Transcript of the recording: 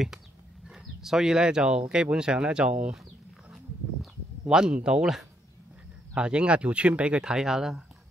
所以咧就基本上咧就揾唔到啦。啊，影下條村俾佢睇下啦。